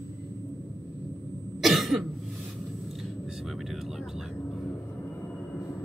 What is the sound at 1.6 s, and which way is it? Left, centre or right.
Cough, centre.